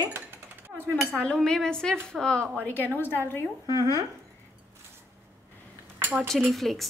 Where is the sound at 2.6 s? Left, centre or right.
Left.